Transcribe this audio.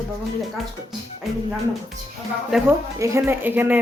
বাবা মিলে কাজ করছি, I mean রান্না করছি। দেখো এখানে এখানে।